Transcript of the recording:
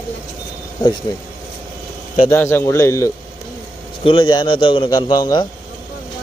లక్ష్మి. పెద్దాంశం గుడిలో ఇల్లు. స్కూల్లో జాయిన్ అవుతావు నువ్వు కన్ఫామ్గా?